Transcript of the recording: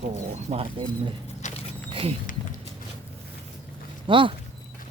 โอ้โหมาเต็มเลย ฮะ